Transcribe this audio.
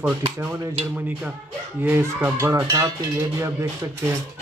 47 है जर्मनी का। ये इसका बड़ा टॉप है, ये भी आप देख सकते हैं।